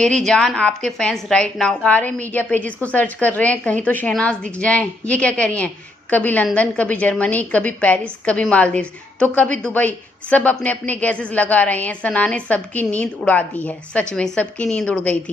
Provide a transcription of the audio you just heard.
मेरी जान, आपके fans right now सारे मीडिया पेजेस को सर्च कर रहे हैं, कहीं तो शहनाज दिख जाएं। ये क्या कह रही हैं? कभी लंदन, कभी जर्मनी, कभी पेरिस, कभी मालदीव्स, तो कभी दुबई, सब अपने अपने गैसेस लगा रहे हैं। सना ने सबकी नींद उड़ा दी है, सच में सबकी नींद उड़ गई थी।